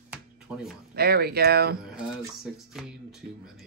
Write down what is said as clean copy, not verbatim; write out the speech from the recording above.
21. There we go. Dealer has 16, too many.